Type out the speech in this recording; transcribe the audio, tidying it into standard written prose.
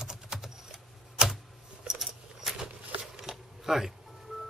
Hi.